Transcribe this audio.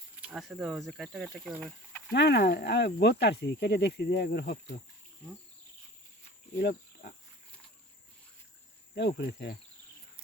আছে তো যে কাটটা কাটটা কিভাবে? না না, বহুত কাটছি, কেটে দেখছি যে একবার শক্ত। হুম? এগুলো উপরে।